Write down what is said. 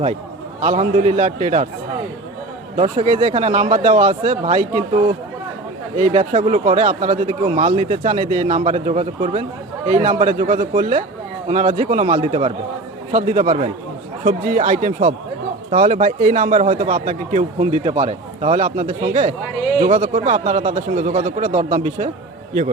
ভাই আলহামদুলিল্লাহ ট্রেডার্স। দর্শক, এই যে এখানে নাম্বার দেওয়া আছে, ভাই কিন্তু এই ব্যবসাগুলো করে। আপনারা যদি কেউ মাল নিতে চান, এই যে এই নাম্বারে যোগাযোগ করবেন। এই নাম্বারে যোগাযোগ করলে ওনারা যে কোনো মাল দিতে পারবে, সব দিতে পারবেন, সবজি আইটেম সব। তাহলে ভাই এই নাম্বার হয়তো বা আপনাকে কেউ ফোন দিতে পারে, তাহলে আপনাদের সঙ্গে যোগাযোগ করবে, আপনারা তাদের সঙ্গে যোগাযোগ করে দরদাম বিষয়ে ইয়ে করবেন।